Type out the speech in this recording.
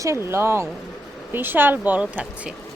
Long, বিশাল বড় থাকছে।